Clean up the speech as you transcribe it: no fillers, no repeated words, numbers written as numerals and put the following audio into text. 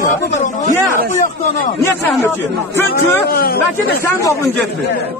Niyə? Niyə çəkmir ki? Çünki bəlkə də sənin oğlun getmir.